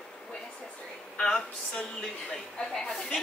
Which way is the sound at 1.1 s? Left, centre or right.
Centre.